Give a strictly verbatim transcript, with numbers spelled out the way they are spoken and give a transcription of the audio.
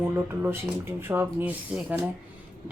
মূলো টুলো শিম টিম সব নিয়ে এসেছি এখানে।